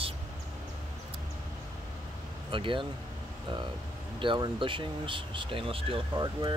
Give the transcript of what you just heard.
Again, Delrin bushings, stainless steel hardware.